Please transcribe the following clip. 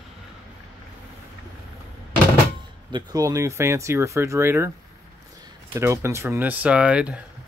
The cool new fancy refrigerator that opens from this side.